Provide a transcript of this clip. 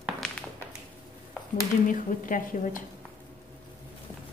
Будем их вытряхивать.